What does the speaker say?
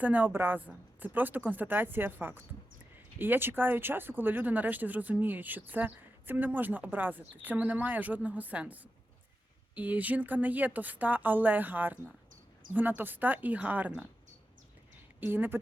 Це не образа, це просто констатація факту. І я чекаю часу, коли люди нарешті зрозуміють, що цим не можна образити, в цьому немає жодного сенсу. І жінка не є товста, але гарна. Вона товста і гарна. І не